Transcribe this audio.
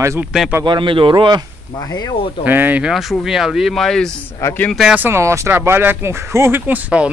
Mas o tempo agora melhorou. Mas é outro, ó. Vem uma chuvinha ali, mas aqui não tem essa não. Nós trabalhamos com chuva e com sol.